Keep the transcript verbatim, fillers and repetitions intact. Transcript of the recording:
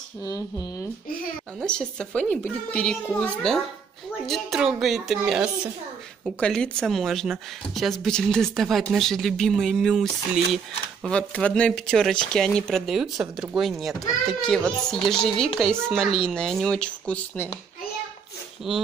Угу. А у нас сейчас с Афоней будет перекус, да? Не трогай это мясо. Уколиться можно. Сейчас будем доставать наши любимые мюсли. Вот в одной пятерочке они продаются, в другой нет. Вот такие вот с ежевикой и с малиной. Они очень вкусные.